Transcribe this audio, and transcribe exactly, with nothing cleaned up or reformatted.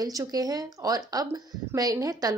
चुके हैं और अब मैं इन्हें तल।